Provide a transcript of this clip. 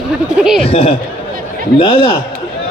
दादा.